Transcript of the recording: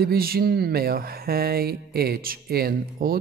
Dibêjin me ya hey H N O.